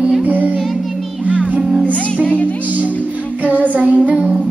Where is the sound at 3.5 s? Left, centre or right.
Right.